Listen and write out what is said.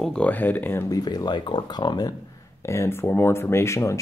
Go ahead and leave a like or comment. And for more information on